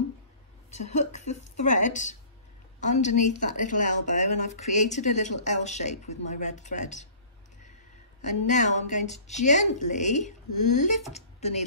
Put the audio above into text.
To hook the thread underneath that little elbow, and I've created a little L shape with my red thread. And now I'm going to gently lift the needle.